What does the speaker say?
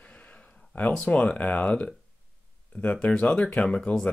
I also want to add that there's other chemicals that